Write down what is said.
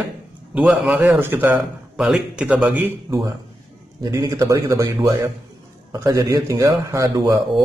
2, makanya harus kita balik, kita bagi 2. Jadi ini kita balik, kita bagi 2 ya. Maka jadinya tinggal H2O.